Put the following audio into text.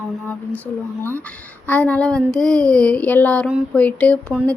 ஆகணும் அப்படின்னு சொல்லுவாங்களாம். அதனால் வந்து எல்லோரும் போயிட்டு பொண்ணு.